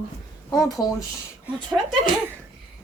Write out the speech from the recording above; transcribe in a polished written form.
어, 더워, 씨. 아, 촬영 때문에.